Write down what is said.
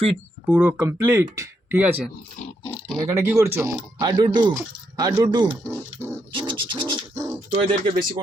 পুরো কমপ্লিট, ঠিক আছে। তুমি এখানে কি করছো? আর ডুডু, আর ডুডু। তো এদেরকে বেশি।